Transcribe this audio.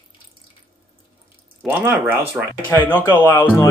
Why am I aroused right? Okay, not gonna lie, I was not